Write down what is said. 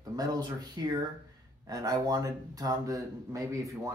The medals are here, and I wanted Tom to maybe, if you want.